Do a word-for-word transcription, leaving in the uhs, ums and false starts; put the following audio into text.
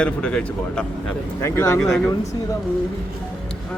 Food കഴിച്ച് പോകാം കേട്ടോ. Thank you, thank you, thank you. Announce ചെയ്ത മൂവി.